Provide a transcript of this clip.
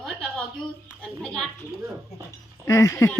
โอ้ยก็ออกอยู่อันพยัก เออ